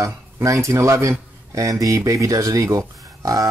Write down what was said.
1911 and the Baby Desert Eagle.